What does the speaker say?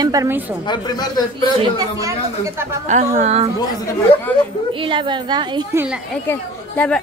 Permiso. Al primer desprecio de la mañana. Ajá. Y la verdad, es que